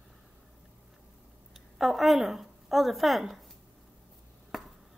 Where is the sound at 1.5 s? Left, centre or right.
Centre.